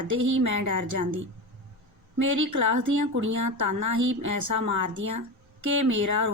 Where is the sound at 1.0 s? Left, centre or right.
Right.